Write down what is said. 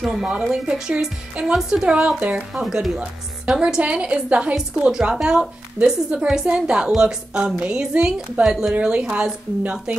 modeling pictures and wants to throw out there how good he looks. Number 10 is the high school dropout. This is the person that looks amazing, but literally has nothing.